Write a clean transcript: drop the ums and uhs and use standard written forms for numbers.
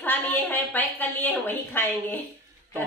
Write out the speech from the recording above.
खा लिए हैं, पैक कर लिए हैं, वही खाएंगे। तो।